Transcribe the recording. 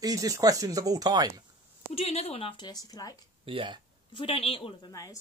Easiest questions of all time. We'll do another one after this if you like. Yeah. If we don't eat all of them, that is.